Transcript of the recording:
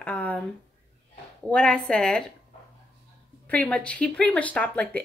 What I said, he pretty much stopped like the